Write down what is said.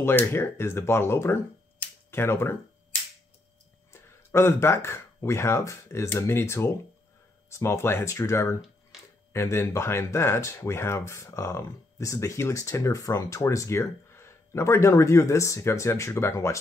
Layer here is the bottle opener, can opener. Right at the back we have is the mini tool, small flathead screwdriver. And then behind that we have, this is the Helix Tender from Tortoise Gear. And I've already done a review of this. If you haven't seen it, I'm sure to go back and watch.